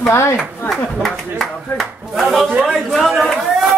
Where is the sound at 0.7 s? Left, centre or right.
Centre.